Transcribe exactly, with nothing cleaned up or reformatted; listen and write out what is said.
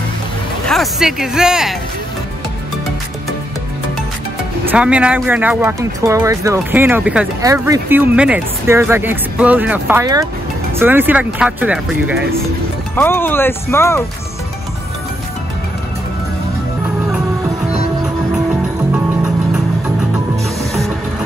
How sick is that? Tommy and I, we are now walking towards the volcano because every few minutes there's like an explosion of fire. So let me see if I can capture that for you guys. Holy smokes!